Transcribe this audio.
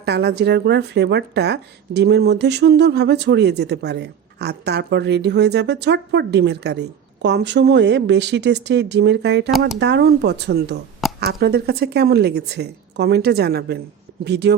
টালা জিরার গুঁড়ার ফ্লেভারটা ডিমের মধ্যে সুন্দরভাবে ছড়িয়ে যেতে পারে। আর তারপর রেডি হয়ে যাবে ঝটপট ডিমের কারি। কম সময়ে বেশি টেস্টি এই ডিমের কারিটা আমার দারুণ পছন্দ। আপনাদের কাছে কেমন লেগেছে কমেন্টে জানাবেন। ভিডিও।